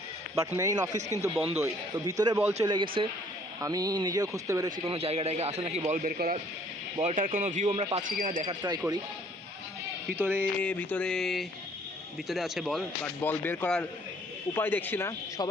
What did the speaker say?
But main office কিন্তু বন্ধই। তো ভিতরে বল চলে গেছে, আমি নিজেও খুঁজতে পেরেছি কোনো জায়গা টায়গা আছে নাকি বল বের করার। বলটার কোনো ভিউ আমরা পাচ্ছি কিনা দেখার ট্রাই করি। ভিতরে ভিতরে ভিতরে আছে বল, বাট বল বের করার উপায় দেখছি না। সবাই।